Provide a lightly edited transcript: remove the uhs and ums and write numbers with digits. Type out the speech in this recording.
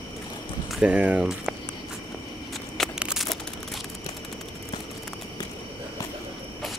Damn.